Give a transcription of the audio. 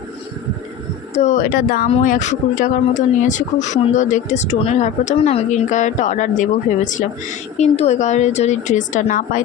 তো এটা দাম ওই 120 টাকার মতো নিয়েছে। খুব সুন্দর দেখতে স্টোনের হার। প্রথমে না আমি গ্রিন কালারটা অর্ডার দেবো ভেবেছিলাম, কিন্তু ওই কালারের যদি ড্রেসটা না পাই।